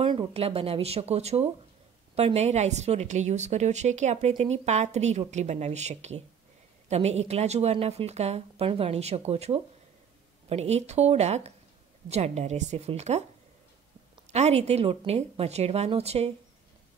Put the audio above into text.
પણ રોટલા બનાવી શકો છો, પણ મેં રાઈસ ફ્લોર એટલે યુઝ કર્યો છે કે આપણે તેની પાતળી રોટલી બનાવી શકીએ. તમે એકલા જુવારના ફુલકા પણ વણી શકો છો, પણ એ થોડાક જાડા રહેશે ફુલકા. આ રીતે લોટને મચેડવાનો છે.